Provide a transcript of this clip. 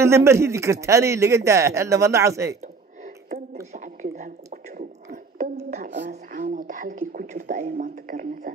Ma ridi kartaanay, laga daa dhabanacasay. Danta shacabkeedu halku ku jiro, danta Laascaanood halkii ku jirto ayay maanta garanaysaa.